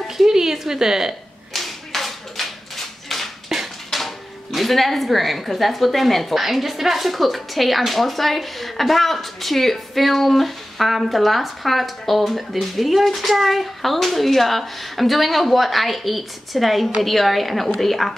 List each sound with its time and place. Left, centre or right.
0.3 s a woman's voice: centre
1.5 s clapping: centre
3.4 s speech: centre